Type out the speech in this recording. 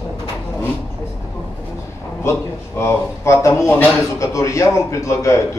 Вот по тому анализу, который я вам предлагаю, то